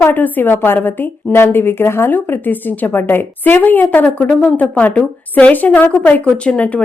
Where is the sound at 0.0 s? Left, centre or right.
Left.